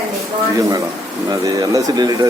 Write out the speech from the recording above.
ఇదే మేడం, నాది LIC related.